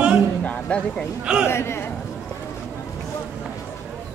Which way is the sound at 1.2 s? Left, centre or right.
Centre.